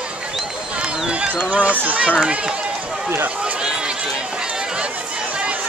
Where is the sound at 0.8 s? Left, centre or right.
Right.